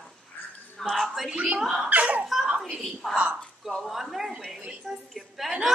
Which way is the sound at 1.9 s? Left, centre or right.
Right.